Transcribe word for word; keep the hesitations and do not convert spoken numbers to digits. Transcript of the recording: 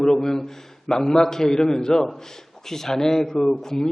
물어보면 막막해 이러면서 혹시 자네 그 국민